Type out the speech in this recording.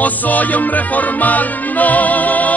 Soy hombre formal, no.